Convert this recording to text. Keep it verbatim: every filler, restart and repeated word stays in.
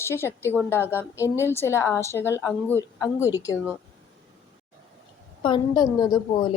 വശ്യശക്തികൊണ്ടാകാം എന്നിൽ ചില ആശകൾ അങ്കുരിക്കുന്നു. പണ്ടെന്നതുപോലെ.